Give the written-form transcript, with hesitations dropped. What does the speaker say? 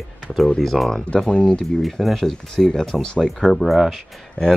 I'll throw these on. Definitely need to be refinished. As you can see, we got some slight curb rash, and